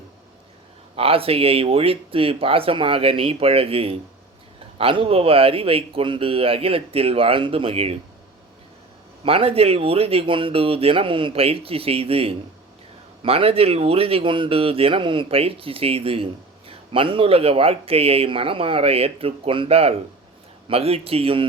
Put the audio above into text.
ஆசையை ஒழித்து பாசமாக நீ பழகு. அனுபவ அறிவை கொண்டு அகிலத்தில் வாழ்ந்து மகிழ். மனதில் உறுதி கொண்டு தினமும் பயிற்சி செய்து, மனதில் உறுதி கொண்டு தினமும் பயிற்சி செய்து மண்ணுலக வாழ்க்கையை மனமாற ஏற்றுக்கொண்டால் மகிழ்ச்சியும்.